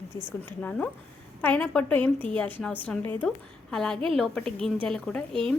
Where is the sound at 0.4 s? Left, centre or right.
Centre.